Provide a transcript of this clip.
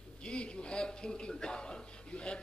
Ji, you have thinking power, you have.